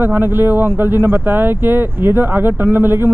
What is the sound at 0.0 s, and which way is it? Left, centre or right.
Speech, right.